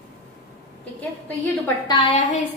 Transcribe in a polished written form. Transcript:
ठीक है, तो ये दुपट्टा आया है।